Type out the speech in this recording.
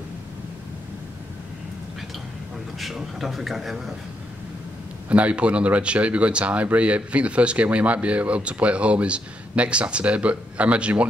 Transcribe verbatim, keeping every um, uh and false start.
I don't, I'm not sure. I don't think I ever have. And now you're putting on the red shirt, you'll be going to Highbury. I think the first game where you might be able to play at home is next Saturday, but I imagine you want